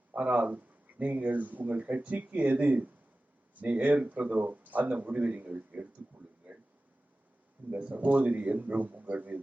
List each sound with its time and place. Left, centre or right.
0.1 s speech: right
7.7 s speech: right